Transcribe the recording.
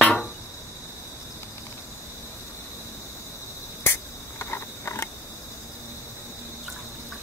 (no speech)